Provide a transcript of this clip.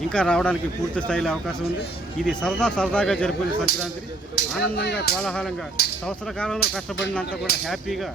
ఇంకా రావడానికి పూర్తి స్థాయిలో అవకాశం ఉంది. ఇది సరదాగా జరుపుకునే సంక్రాంతి. ఆనందంగా కోలాహలంగా సంవత్సర కాలంలో కష్టపడినంత కూడా హ్యాపీగా.